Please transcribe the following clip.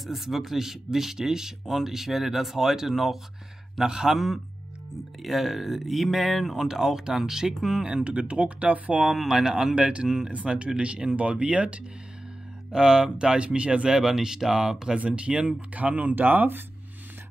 Ist wirklich wichtig und ich werde das heute noch nach Hamm e-mailen und auch dann schicken in gedruckter Form. Meine Anwältin ist natürlich involviert, da ich mich ja selber nicht da präsentieren kann und darf.